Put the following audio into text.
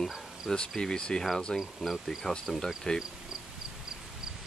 This PVC housing, note the custom duct tape.